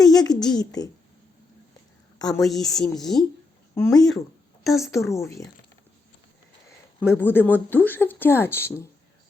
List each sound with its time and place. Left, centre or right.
0.0 s a sound: centre
0.4 s speech: centre
2.1 s a woman's voice: centre
2.4 s a woman's voice: centre
3.8 s speech: centre
6.7 s speech: centre